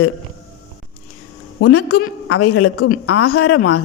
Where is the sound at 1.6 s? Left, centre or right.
Left.